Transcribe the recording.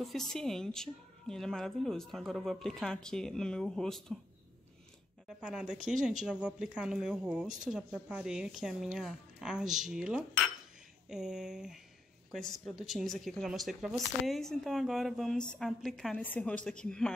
Suficiente, e ele é maravilhoso. Então, agora eu vou aplicar aqui no meu rosto. Preparada aqui, gente, já vou aplicar no meu rosto. Já preparei aqui a minha argila, com esses produtinhos aqui que eu já mostrei pra vocês. Então, agora vamos aplicar nesse rosto aqui.